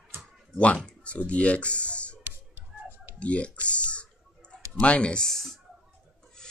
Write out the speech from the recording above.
1. So dx dx minus.